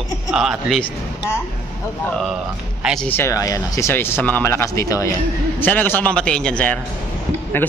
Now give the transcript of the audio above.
Oh, at least. Ha? Opo. Oo. Ayan si Sir, ayan. Si Sir, isa sa mga malakas dito. Ayan. Sir, may gusto ko bang batiin dyan, sir? May gusto